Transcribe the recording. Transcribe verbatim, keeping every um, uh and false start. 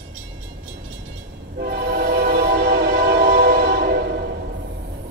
(no speech)